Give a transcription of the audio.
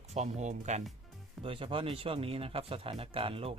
From home กัน โดยเฉพาะในช่วงนี้นะครับ สถานการณ์โรค